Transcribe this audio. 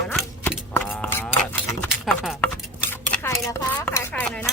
เนาะ ปาดพริก ไข่นะคะ ไข่ไข่หน่อยนะ